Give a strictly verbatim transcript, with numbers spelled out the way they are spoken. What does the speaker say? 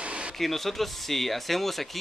Que nosotros si hacemos aquí.